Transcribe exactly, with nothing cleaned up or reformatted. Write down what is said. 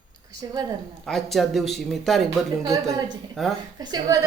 कसे बदलणार? आजच्या दिवशी मी तारीख बदलून होय घेतोय. भाऊजी. हा. कसे बदल?